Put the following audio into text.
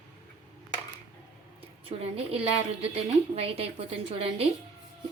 చూడండి, ఇలా రుద్దుతూనే వైట్ అయిపోతుంది చూడండి.